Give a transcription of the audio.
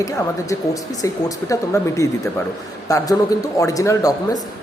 আমাদের যে course fee, সেই কোর্স ফিটা তোমরা মিটিয়ে দিতে পারো। তার জন্য কিন্তু অরিজিনাল ডকুমেন্টস।